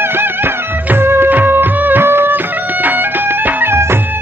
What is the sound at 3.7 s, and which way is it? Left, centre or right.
Music, right.